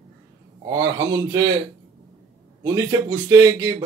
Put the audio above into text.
और हम उन्हीं से पूछते हैं कि।